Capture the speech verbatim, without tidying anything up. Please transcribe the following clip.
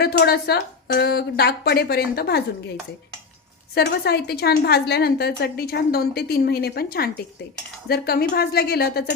थोडंसं डाग पडेपर्यंत भाजून घ्यायचे. सर्व साहित्य छान भाजल्यानंतर चटणी छान दोन ते तीन महिने पण छान टिकते. जर कमी भाजलं गेलं तर.